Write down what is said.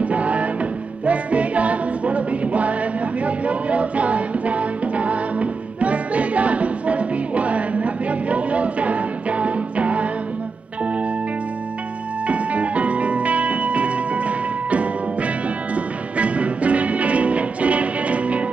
Time. Those big diamonds wanna be wine. Happy, happy, happy old time, time, time. Those big diamonds wanna be wine. Happy, happy, happy old time, time, time.